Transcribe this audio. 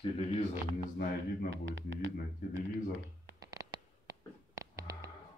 Телевизор, не знаю, видно будет, не видно. Телевизор.